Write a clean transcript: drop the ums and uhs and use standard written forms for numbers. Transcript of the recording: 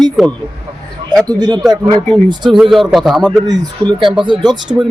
কি করলো? এতদিনে তো একটা নতুন হোস্টেল হয়ে যাওয়ার কথা। আমাদের স্কুলের ক্যাম্পাসে যথেষ্ট পরিমাণ।